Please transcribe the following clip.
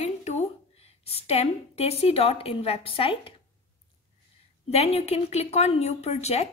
In to stemdesi.in website. Then you can click on new project.